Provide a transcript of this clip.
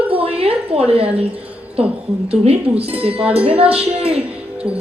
বইয়ের পরে আনি, তখন তুমি বুঝতে পারবে না সে।